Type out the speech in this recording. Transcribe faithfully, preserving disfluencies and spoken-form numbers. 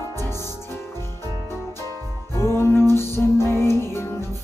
Fantastique. Pour nous aimer, il nous